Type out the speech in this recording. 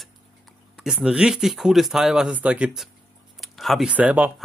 Ist ein richtig cooles Teil, was es da gibt. Habe ich selber.